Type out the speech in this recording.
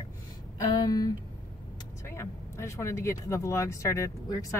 So yeah, I just wanted to get the vlog started. We're excited.